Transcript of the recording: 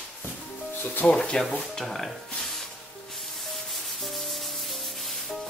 Så torkar jag bort det här.